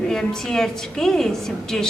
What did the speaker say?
ఎంసీహెచ్కి shift చేసి.